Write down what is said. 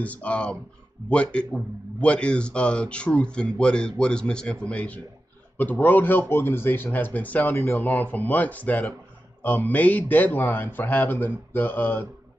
What is truth and what is misinformation. But the World Health Organization has been sounding the alarm for months that a May deadline for having the